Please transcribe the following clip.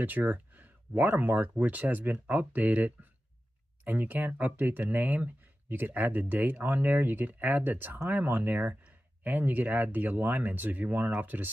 Get your watermark, which has been updated, and you can update the name. You could add the date on there, you could add the time on there, and you could add the alignment. So if you want it off to the